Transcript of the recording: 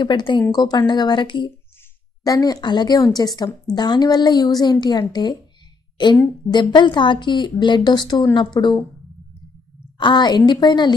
పెడితే ఇంకో పండగ వరకు దాన్ని అలాగే ఉంచేస్తాం. దానివల్ల యూజ్ ఏంటి అంటే దెబ్బలు తాకి బ్లడ్ వస్తూ ఉన్నప్పుడు ఆ ఎండిపోయిన.